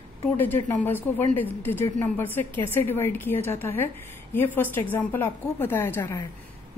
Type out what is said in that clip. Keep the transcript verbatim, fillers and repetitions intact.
Two digit numbers को one digit number से कैसे डिवाइड किया जाता है, ये फर्स्ट एग्जाम्पल आपको बताया जा रहा है।